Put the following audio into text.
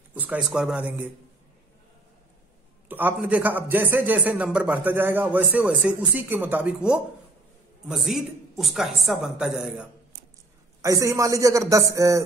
उसका स्क्वायर बना देंगे। तो आपने देखा अब जैसे जैसे नंबर बढ़ता जाएगा वैसे वैसे उसी के मुताबिक वो मजीद उसका हिस्सा बनता जाएगा। ऐसे ही मान लीजिए अगर 10